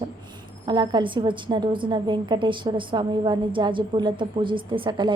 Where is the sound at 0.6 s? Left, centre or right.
Centre.